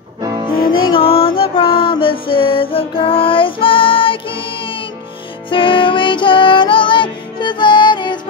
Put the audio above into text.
Standing on the promises of Christ my King, through eternal ages let his